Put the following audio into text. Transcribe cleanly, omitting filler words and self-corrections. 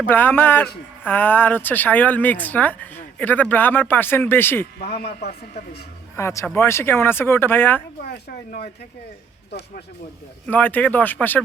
ব্রাহ্মার আর হচ্ছে শাহিওয়াল মিক্স না? এটাতে ব্রাহ্মার পার্সেন্ট বেশি। বাহামার পার্সেন্টটা বেশি। আচ্ছা, বয়সে কেমন আছে গরুটা ভাইয়া? বয়স ওই 9 থেকে 10 মাসের মধ্যে আর কি। 9 থেকে 10 মাসের।